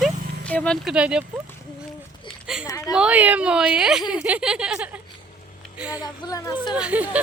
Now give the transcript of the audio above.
ఏమనుకున్నావు చెప్పు. మోయే మోయే. నా డబ్బులు.